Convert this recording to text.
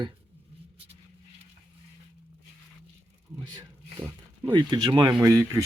Ось так. Ну і піджимаємо її ключ.